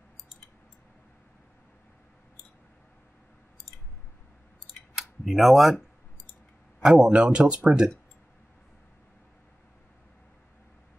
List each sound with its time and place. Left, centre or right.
4.9 s a man's voice: centre